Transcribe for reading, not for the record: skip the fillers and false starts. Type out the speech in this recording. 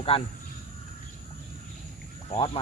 กัน ฟอสมา